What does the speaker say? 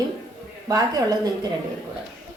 ബാക്കിയുള്ളത് നിങ്ങൾക്ക് രണ്ടുപേർക്കൂടെ.